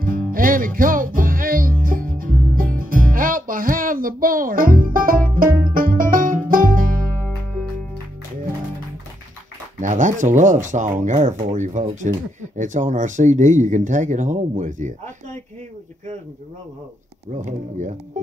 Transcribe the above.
And he caught my aunt out behind the barn. Yeah. Now that's a love song there for you folks, and it's on our CD. You can take it home with you. I think he was a cousin to Rojo. Rojo, yeah.